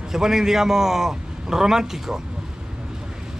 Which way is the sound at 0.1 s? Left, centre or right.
Centre.